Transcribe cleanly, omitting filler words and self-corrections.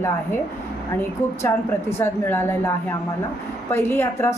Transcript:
आहे आणि खूप छान प्रतिसाद मिळालेला आहे आम्हाला. पहिली यात्रा.